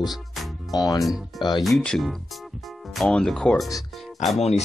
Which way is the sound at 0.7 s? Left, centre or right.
Left.